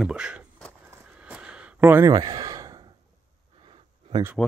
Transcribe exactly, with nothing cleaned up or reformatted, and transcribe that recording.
A bush. Right, anyway. Thanks for watching.